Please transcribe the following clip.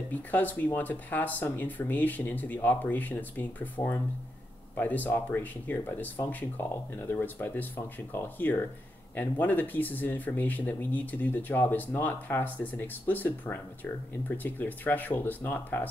Because we want to pass some information into the operation that's being performed by this operation here, by this function call, in other words, by this function call here, and one of the pieces of information that we need to do the job is not passed as an explicit parameter. In particular, threshold is not passed.